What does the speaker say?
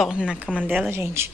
Dorme na cama dela, gente.